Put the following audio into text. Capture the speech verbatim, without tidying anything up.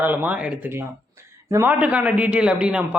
தாராளமாக எடுத்துக்கலாம். இந்த மாட்டுக்கான டீட்டெயில் அப்படின்னு நம்ம.